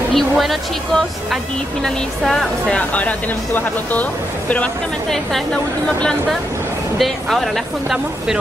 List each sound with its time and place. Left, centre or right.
0.1 s speech: centre
2.9 s speech: centre
5.1 s a woman's voice: centre